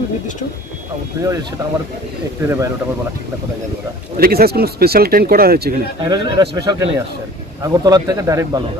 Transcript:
নির্দিষ্ট? সেটা আমার এখতিয়ারের বাইরে, ওটা আমার বলা ঠিক না কোথায় যাবে ওরা। এটা কি স্যার কোনো স্পেশাল ট্রেন করা হয়েছে এখানে? এটা স্পেশাল ট্রেনে আসছে আর কি, আগরতলার থেকে ডাইরেক্ট বালুরঘাট।